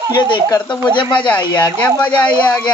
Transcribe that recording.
ये देखकर तो मुझे मजा ही आ गया, मजा ही आ गया।